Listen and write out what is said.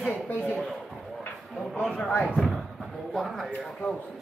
It, face it. Don't close your eyes. 冇關係嘅。 Close.